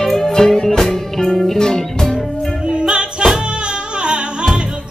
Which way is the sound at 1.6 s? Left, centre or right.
Centre.